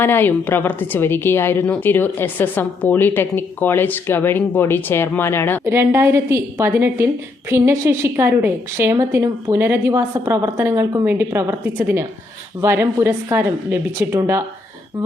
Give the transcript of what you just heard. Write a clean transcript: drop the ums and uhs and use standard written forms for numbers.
ായും പ്രവർത്തിച്ചു വരികയായിരുന്നു. Tirur SSM polytechnic college governing body ചെയർമാനാണ്. 2018-ൽ ഭിന്നശേഷിക്കാരുടെ ക്ഷേമത്തിനും പുനരധിവാസ പ്രവർത്തനങ്ങൾക്കും വേണ്ടി പ്രവർത്തിച്ചതിന് വരം പുരസ്കാരം ലഭിച്ചിട്ടുണ്ട്.